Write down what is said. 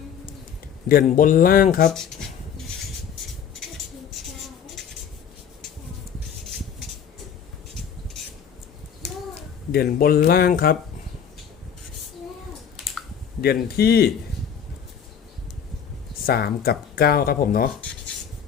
เด่นบนล่างครับ เด่นบนล่างครับ เด่นที่ 3 กับ 9 ครับผมเนาะ